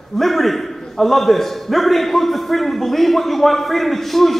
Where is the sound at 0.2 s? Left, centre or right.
Centre.